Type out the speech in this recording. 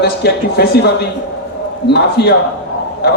বাংলাদেশকে একটি ফেসিবাদী মাফিয়া।